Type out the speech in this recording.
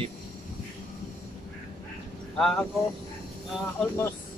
Ako, almost.